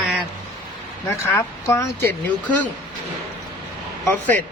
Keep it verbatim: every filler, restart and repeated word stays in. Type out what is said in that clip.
แปด นะครับ กว้าง เจ็ด นิ้วครึ่ง offset.